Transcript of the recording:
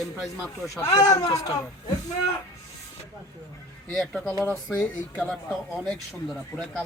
Price মাত্র 750 টাকা। এই একটা কালার আছে, এই কালারটা অনেক সুন্দর পুরো।